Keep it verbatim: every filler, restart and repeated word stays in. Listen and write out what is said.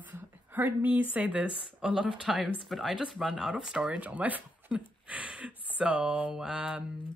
Heard me say this a lot of times, but I just run out of storage on my phone. So um,